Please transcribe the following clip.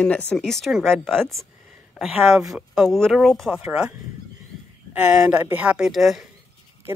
Some eastern redbuds. I have a literal plethora, and I'd be happy to get